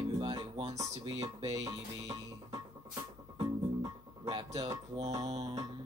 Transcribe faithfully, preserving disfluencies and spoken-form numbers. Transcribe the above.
Everybody wants to be a baby, wrapped up warm.